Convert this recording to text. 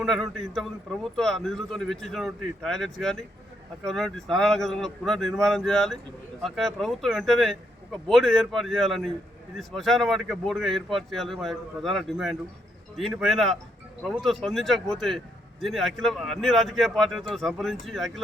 ఉన్నటువంటి ఇంతకుముందు ప్రభుత్వ నిధులతో వెచ్చించినటువంటి టాయిలెట్స్ కానీ అక్కడ ఉన్నటువంటి స్నానాల గదులు కూడా పునర్నిర్మాణం చేయాలి. అక్కడ ప్రభుత్వం వెంటనే ఒక బోర్డు ఏర్పాటు చేయాలని, ఇది శ్మశాన వాటిక బోర్డుగా ఏర్పాటు చేయాలని మా యొక్క ప్రధాన డిమాండు. దీనిపైన ప్రభుత్వం స్పందించకపోతే దీన్ని అన్ని రాజకీయ పార్టీలతో సంప్రదించి అఖిల.